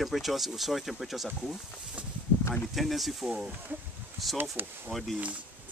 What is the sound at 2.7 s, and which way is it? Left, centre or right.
Speech, centre.